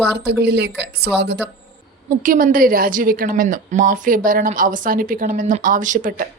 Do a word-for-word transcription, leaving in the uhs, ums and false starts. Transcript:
വാർത്തകളിലേക്ക് സ്വാഗതം. മുഖ്യമന്ത്രി രാജിവെക്കണമെന്നും മാഫിയ ഭരണം അവസാനിപ്പിക്കണമെന്നും ആവശ്യപ്പെട്ട്.